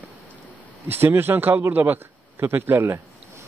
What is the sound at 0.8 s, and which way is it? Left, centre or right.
Speech, right.